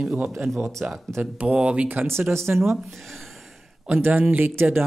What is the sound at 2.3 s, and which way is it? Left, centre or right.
Speech, right.